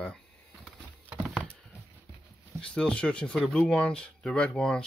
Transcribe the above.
Still searching for the blue ones, the red ones.